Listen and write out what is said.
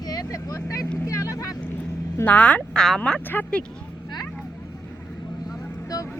না, আমার ছাড়তে কি? তো।